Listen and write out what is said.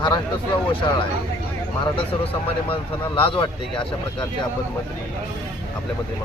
महाराष्ट्र सुद्धा ओशाळा आहे. महाराष्ट्रात सर्वसामान्य माणसांना लाज वाटते की अशा प्रकारचे आपण मंत्री आपल्या मंत्रिमंडळात.